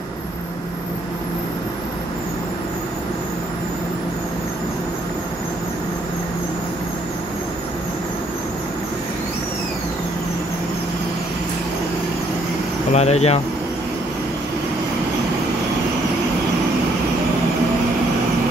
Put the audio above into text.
我来讲。